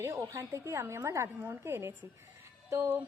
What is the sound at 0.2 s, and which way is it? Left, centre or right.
A woman's voice, right.